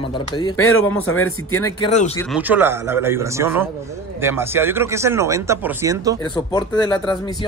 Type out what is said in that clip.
Mandar a pedir. Pero vamos a ver si tiene que reducir mucho la vibración, ¿no? Demasiado. Yo creo que es el 90% el soporte de la transmisión.